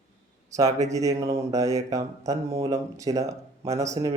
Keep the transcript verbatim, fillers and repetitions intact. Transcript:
സാഹചര്യങ്ങളും ഉണ്ടായേക്കാം. തന്മൂലം ചില മനസ്സിന്.